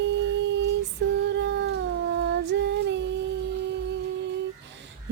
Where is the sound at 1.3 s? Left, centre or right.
Right.